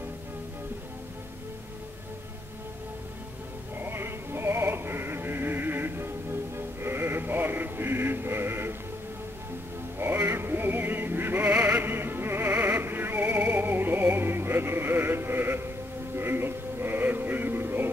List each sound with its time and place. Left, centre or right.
3.8 s music: right
9.9 s music: right